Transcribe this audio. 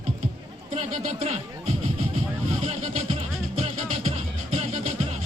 Tracatatrá. Tracatrá, tracatrá, tracatrá.